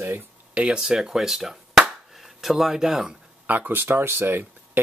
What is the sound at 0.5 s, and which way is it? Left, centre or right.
Speech, right.